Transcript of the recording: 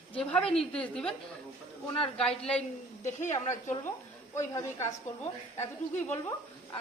যেভাবে নির্দেশ দিবেন ওনার গাইডলাইন দেখেই আমরা চলবো, ওইভাবেই কাজ করব, এতটুকুই বলবো।